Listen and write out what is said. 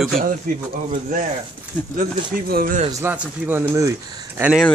Look at the other people over there. Look at the people over there. There's lots of people in the movie. And anyway.